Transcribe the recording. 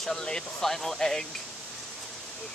Shall lay the final egg.